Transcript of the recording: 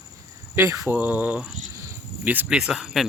For this place lah kan.